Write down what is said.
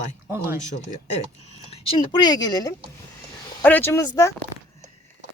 Olay. Olmuş oluyor. Evet. Şimdi buraya gelelim. Aracımızda.